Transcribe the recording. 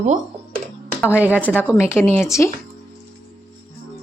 হয়ে গেছে, দেখো মেখে নিয়েছি।